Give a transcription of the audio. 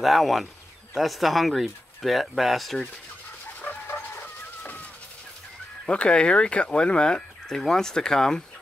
That one. That's the hungry bastard. Okay, here he comes. Wait a minute. He wants to come.